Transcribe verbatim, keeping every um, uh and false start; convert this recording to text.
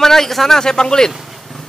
Mana lagi ke sana saya panggulin.